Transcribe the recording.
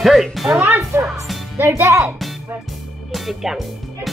Hey! They're monsters. They're dead. He's a gummy.